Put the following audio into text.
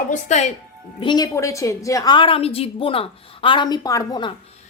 অবস্থায় ভেঙে পড়েছে যে আর আমি জিতবো না, আর আমি পারবো না।